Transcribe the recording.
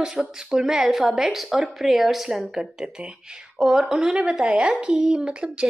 उस वक्त स्कूल में अल्फ़ाबेट्स और प्रेयर्स लर्न करते थे। और उन्होंने बताया कि मतलब।